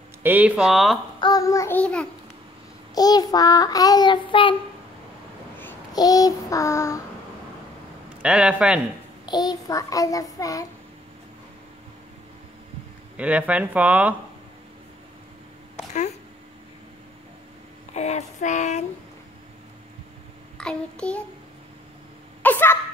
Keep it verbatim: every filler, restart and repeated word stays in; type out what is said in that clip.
E for? អូនមើល E ណា E for elephant. E for Elephant. E for elephant. Elephant for? Huh? Elephant. អីមួយទៀតអីសត្វ។